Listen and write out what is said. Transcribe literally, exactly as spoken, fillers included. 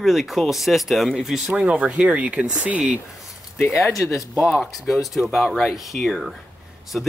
Really cool system. If you swing over here, you can see the edge of this box goes to about right here. So